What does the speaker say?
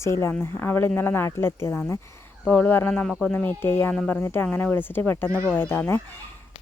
കൊച്ചിയിലാണ്. അവൾ ഇന്നലെ നാട്ടിലെത്തിയതാണ്. അപ്പോൾ അവൾ പറഞ്ഞു നമുക്കൊന്ന് മീറ്റ് ചെയ്യാമെന്നും പറഞ്ഞിട്ട് അങ്ങനെ വിളിച്ചിട്ട് പെട്ടെന്ന് പോയതാണ്.